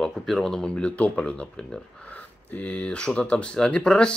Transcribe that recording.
Оккупированному Мелитополю, например. И что-то там, они про Россию.